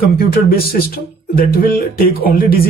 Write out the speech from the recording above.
Computer based system that will take only disease.